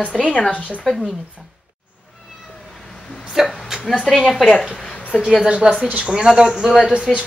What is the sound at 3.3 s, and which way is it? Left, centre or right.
Speech, centre.